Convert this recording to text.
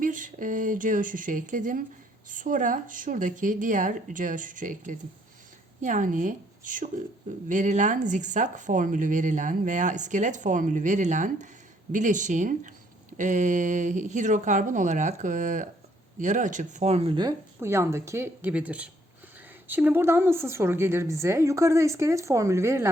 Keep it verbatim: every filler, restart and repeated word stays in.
Bir e, C H üçü ekledim. Sonra şuradaki diğer C H üçü ekledim. Yani şu verilen zikzak formülü verilen veya iskelet formülü verilen bileşiğin e, hidrokarbon olarak e, yarı açık formülü bu yandaki gibidir. Şimdi buradan nasıl soru gelir bize? Yukarıda iskelet formülü verilen